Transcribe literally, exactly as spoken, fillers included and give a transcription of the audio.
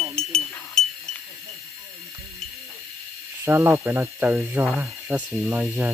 Sao lâu phải nó chơi rồi nó sao xin nói ra.